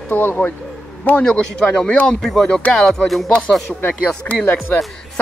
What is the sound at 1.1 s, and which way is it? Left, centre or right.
Speech, left.